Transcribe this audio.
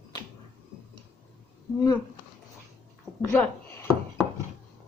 Çok güzel.